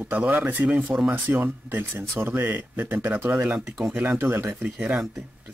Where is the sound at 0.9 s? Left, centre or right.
Right.